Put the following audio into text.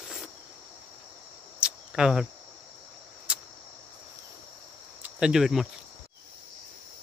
Thank you very much.